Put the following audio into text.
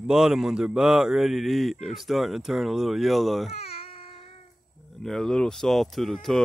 Bottom ones are about ready to eat. They're starting to turn a little yellow. And they're a little soft to the touch.